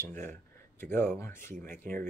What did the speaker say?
To go. See you making your